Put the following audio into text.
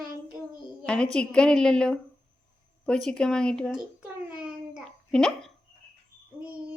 അതിന് ചിക്കൻ ഇല്ലല്ലോ, പോയി ചിക്കൻ വാങ്ങിയിട്ട് വാ. പിന്നെ?